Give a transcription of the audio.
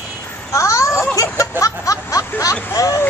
Oh!